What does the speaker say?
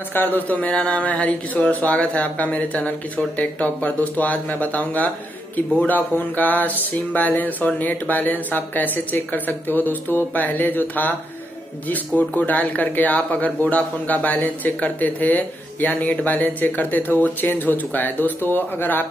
नमस्कार दोस्तों, मेरा नाम है हरि किशोर और स्वागत है आपका मेरे channel Kishore take talk पर। दोस्तों आज मैं बताऊंगा कि वोडाफोन का सिम बैलेंस और नेट बैलेंस आप कैसे चेक कर सकते हो। दोस्तों पहले जो था, जिस कोड को डायल करके आप अगर वोडाफोन का बैलेंस चेक करते थे या net balance check करते थे वो चेंज हो चुका है। दोस्तों अगर आप